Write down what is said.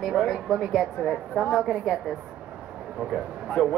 When we get to it. So I'm not going to get this. Okay. So.